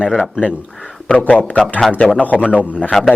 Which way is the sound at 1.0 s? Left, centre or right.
Left.